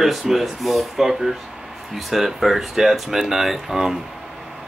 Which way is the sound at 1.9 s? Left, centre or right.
Centre.